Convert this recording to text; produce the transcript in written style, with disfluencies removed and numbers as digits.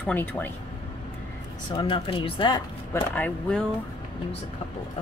2020. So I'm not going to use that, but I will use a couple